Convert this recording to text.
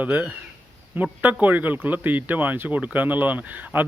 അത് മുട്ടക്കോഴികൾക്കുള്ള തീറ്റ വാങ്ങിച്ചു കൊടുക്കുക എന്നുള്ളതാണ്.